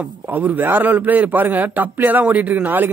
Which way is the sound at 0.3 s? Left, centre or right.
Right.